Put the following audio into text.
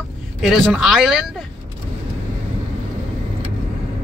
It is an island.